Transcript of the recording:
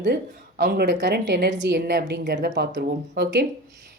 அவங்களோட current energy என்ன அப்படிங்கிறத பார்த்துருவோம். ஓகே.